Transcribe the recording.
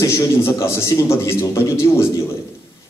Еще один заказ в соседнем подъезде, он пойдет его сделает.